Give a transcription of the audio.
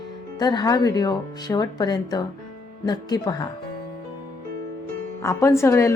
तर हा व्हिडिओ शेवटपर्यंत नक्की पहा. आपण सगळे.